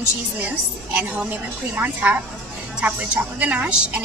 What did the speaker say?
Cheese mousse and homemade whipped cream on top, topped with chocolate ganache and